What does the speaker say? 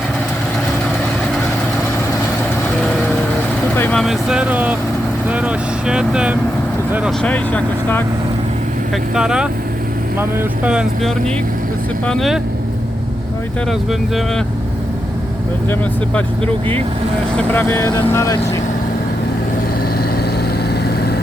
Tutaj mamy 0,07 czy 0,6 jakoś tak hektara. Mamy już pełen zbiornik wysypany. No i teraz będziemy sypać drugi. No jeszcze prawie jeden naleci.